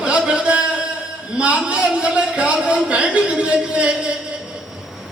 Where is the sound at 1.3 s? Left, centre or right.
Right.